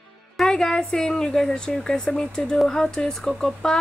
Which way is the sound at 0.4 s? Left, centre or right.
Centre.